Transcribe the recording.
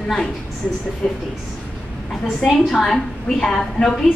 Night since the 50s. At the same time, we have an obesity.